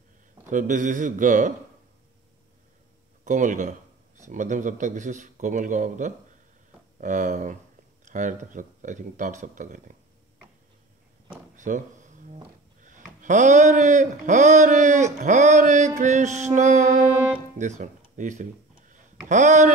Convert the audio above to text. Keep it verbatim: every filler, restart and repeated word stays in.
So this, this is Ga, Komal Ga. So, Madhyam Saptak, this is Komal Ga of the uh, higher Saptak, I think Tar Saptak, I think. So Hare Hare Hare Krishna, this one, these three. Hare.